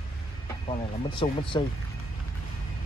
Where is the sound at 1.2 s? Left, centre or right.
Centre.